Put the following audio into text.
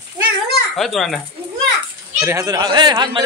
হয় তোরা না। আরে হাত, এই হাত।